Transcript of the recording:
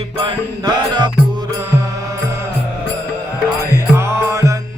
Pandharpur. आहे.